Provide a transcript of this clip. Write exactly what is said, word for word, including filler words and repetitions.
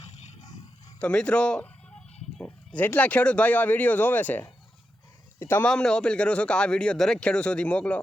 તો મિત્રો, જેટલા ખેડૂત ભાઈઓ આ વિડીયો જોવે છે એ તમામને અપીલ કરું છું કે આ વિડીયો દરેક ખેડૂત સુધી મોકલો.